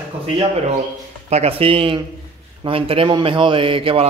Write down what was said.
Cosillas, pero para que así nos enteremos mejor de qué va la